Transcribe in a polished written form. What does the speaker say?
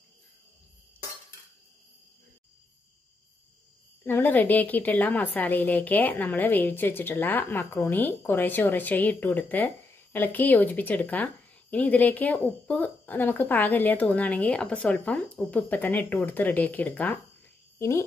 നമ്മൾ റെഡിയാക്കിയിട്ടുള്ള മസാലയിലേക്ക് നമ്മൾ വേവിച്ച് വെച്ചിട്ടുള്ള മക്രോണി കുറേശ്ശെ കുറേശ്ശെ ഇട്ട് കൊടുത്ത് ഇളക്കി യോജിപ്പിച്ചെടുക്കുക. ഇനി ഇതിലേക്ക് ഉപ്പ് നമുക്ക് പാകമില്ല തോന്നുകയാണെങ്കിൽ അപ്പോൾ സ്വല്പം ഉപ്പ് ഇപ്പം തന്നെ ഇട്ട് കൊടുത്ത് റെഡിയാക്കി എടുക്കാം. ഇനി